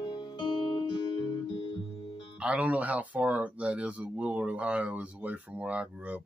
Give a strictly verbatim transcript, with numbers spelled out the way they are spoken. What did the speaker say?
I don't know how far that is of Willard, Ohio is away from where I grew up.